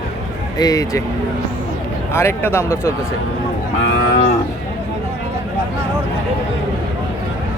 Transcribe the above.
এই যে আরেকটা দাম দর চলতেছে।